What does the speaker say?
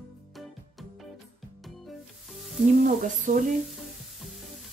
Немного соли.